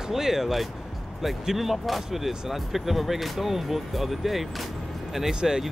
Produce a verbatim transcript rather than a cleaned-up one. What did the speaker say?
Clear, like, like give me my props for this. And I picked up a reggaeton book the other day, and they said, you